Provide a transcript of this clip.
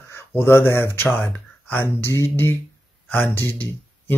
Although they have tried. Handidi, handidi.